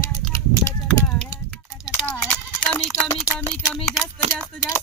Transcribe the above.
चार मुखाच्या टाळ्या, टाळ्या, कमी कमी कमी कमी, जास्त जास्त जास्त.